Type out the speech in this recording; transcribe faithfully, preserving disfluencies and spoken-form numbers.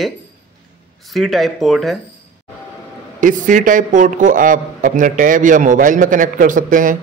सी type port है। इस सी type port को आप अपने टैब या मोबाइल में कनेक्ट कर सकते हैं।